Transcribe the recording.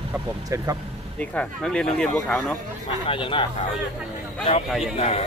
ครับผมเชิญครับนี่ค่ะ นักเรียนโรงเรียนบัวขาวเนาะ มาค่ายังหน้าขาวอยู่ ค่ายังหน้า